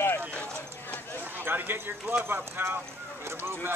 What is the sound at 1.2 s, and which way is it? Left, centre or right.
Speech, right.